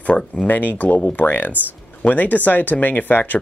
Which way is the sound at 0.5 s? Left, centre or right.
Left.